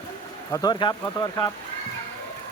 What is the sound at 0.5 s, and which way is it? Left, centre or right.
Speech, centre.